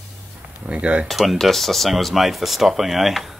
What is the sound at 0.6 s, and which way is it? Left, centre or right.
Speech, right.